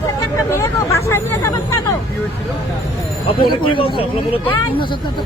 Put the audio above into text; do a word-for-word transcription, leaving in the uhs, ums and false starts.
একটা মেয়ে গো বাসায় নিয়ে যাবেন কেন? আপু, উনি কি বলছে আপনার মূলত? ওনার সাথে একটা।